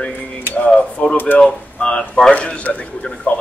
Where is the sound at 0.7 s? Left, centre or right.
Left.